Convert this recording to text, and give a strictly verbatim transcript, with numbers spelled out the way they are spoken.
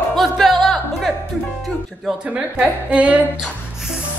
Let's bail out. Okay, two, two. Check the altimeter. Okay, and.